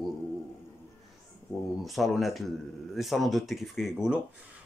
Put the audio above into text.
وصالونات les salons de thé كيف كيقولوا.